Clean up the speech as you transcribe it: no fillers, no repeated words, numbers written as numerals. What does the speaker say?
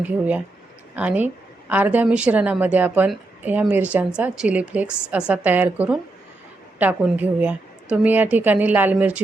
घेऊया आणि अर्ध्या मिश्रणामध्ये आपण ह्या मिरच्यांचा चिली फ्लेक्स असा तयार करून टाकून घेऊया. तुम्ही या ठिकाणी लाल मिरची.